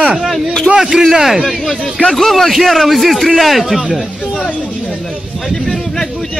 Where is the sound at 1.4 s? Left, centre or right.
Centre.